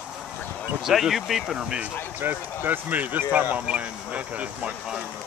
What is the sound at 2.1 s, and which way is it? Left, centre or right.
Speech, right.